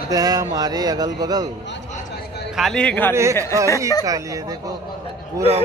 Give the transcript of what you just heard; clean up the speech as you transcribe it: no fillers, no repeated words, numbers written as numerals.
हैं हमारे अगल बगल खाली ही खाली है, खाली खाली है। देखो पूरा।